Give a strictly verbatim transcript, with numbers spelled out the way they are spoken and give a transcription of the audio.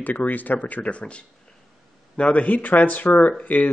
Degrees temperature difference. Now the heat transfer is